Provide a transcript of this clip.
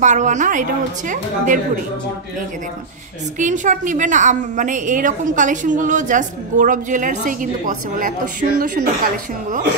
12 আনা, এটা হচ্ছে 1.5 ভরি। এই যে দেখুন, স্ক্রিনশট নেবেন, মানে এইরকম কালেকশনগুলো জাস্ট গৌরব জুয়েলার্সেই কিন্তু পসিবল, এত সুন্দর সুন্দর কালেকশনগুলো।